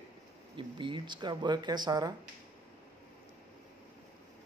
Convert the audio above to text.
ये बीड्स का वर्क है सारा।